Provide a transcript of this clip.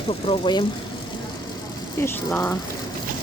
Попробуємо. Пішла.